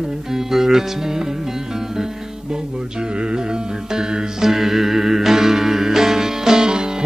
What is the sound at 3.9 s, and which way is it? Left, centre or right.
Music, centre.